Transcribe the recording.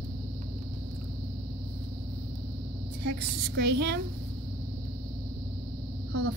Texas Graham, Hall of